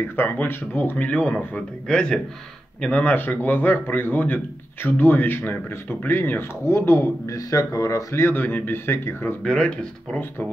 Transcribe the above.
Их там больше 2 миллионов в этой Газе. И на наших глазах производят чудовищное преступление сходу, без всякого расследования, без всяких разбирательств, просто.